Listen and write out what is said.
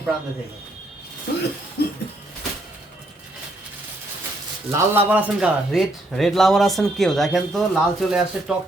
প্রান্ত থেকে। লাল লাভার আছেন কারা? রেড লাভার আছেন কেউ? দেখেন তো লাল চলে আসছে, টক।